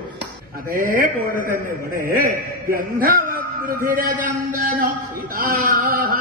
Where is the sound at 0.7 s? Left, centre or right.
Right.